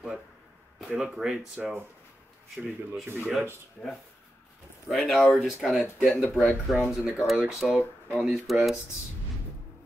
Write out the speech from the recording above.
But they look great, so should be good. Yeah. Right now we're just kind of getting the breadcrumbs and the garlic salt on these breasts.